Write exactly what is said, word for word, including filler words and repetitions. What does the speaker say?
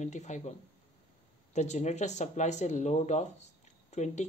Twenty-five ohm. The generator supplies a load of twenty.